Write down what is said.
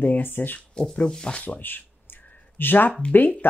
Ou preocupações. Já bem